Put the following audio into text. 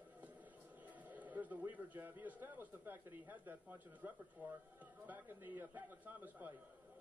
There's the Weaver jab. He established the fact that he had that punch in his repertoire back in the Pinklon Thomas fight.